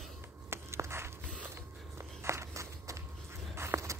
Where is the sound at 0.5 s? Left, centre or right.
Right.